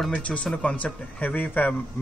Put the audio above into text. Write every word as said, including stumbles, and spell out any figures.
ఇప్పుడు మీరు చూస్తున్న కాన్సెప్ట్ హెవీ.